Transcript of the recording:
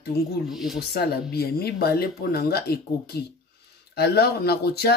Matungulu ekosala bien mibale mpo na nga ekoki. Alors nakotia.